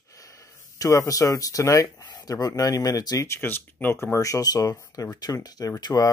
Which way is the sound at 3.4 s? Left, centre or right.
Left.